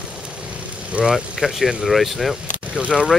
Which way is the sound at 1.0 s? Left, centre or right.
Right.